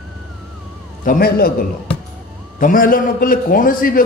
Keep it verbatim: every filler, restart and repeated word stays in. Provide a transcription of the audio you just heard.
ତମେ ଏଲାଉ କଲ। ତମେ ଏଲାଉ ନ କଲେ କୌଣସି।